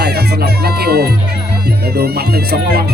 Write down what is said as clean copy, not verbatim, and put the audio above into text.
ครับสำหรับลักกี้โอ เดี๋ยวดูหมัด1-2ระวัง